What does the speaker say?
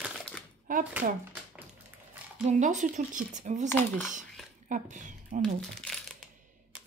Hop. Donc dans ce toolkit, vous avez, hop, on ouvre.